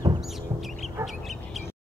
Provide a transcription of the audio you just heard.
(no speech)